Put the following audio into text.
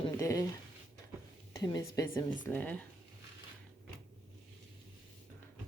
Şimdi temiz bezimizle.